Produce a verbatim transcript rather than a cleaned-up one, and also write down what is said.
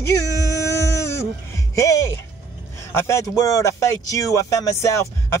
You. Hey, I fight the world, I fight you, I fight myself, I